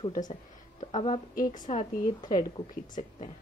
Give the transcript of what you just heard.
छोटा सा है। तो अब आप एक साथ ये थ्रेड को खींच सकते हैं।